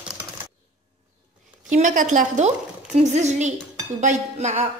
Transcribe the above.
كما كتلاحظوا تمزج لي البيض مع.